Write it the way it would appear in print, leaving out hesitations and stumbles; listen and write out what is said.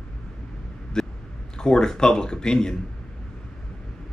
The court of public opinion.